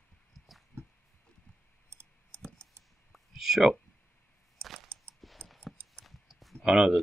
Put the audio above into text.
Show. Oh no,